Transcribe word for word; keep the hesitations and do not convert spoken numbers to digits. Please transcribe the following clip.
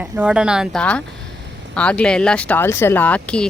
ನೋಡೋಣ ಅಂತ. ಆಗಲೇ ಎಲ್ಲ ಸ್ಟಾಲ್ಸ್ ಎಲ್ಲ ಹಾಕಿ.